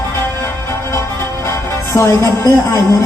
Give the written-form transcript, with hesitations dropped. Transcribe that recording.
ซอยกันเด้ออ้าย